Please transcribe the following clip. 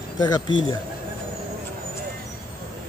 Pega a pilha.